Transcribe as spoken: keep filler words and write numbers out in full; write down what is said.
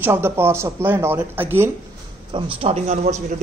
Off the power supply and on it again. From starting onwards we need to.